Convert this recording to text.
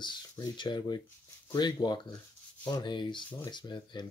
Ray Chadwick, Greg Walker, Von Hayes, Lonnie Smith, and